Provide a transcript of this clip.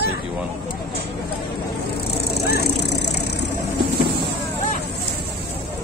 81.